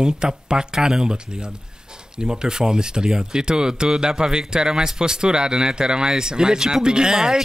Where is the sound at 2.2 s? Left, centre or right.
Right.